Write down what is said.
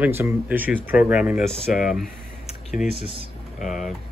Having some issues programming this Kinesis.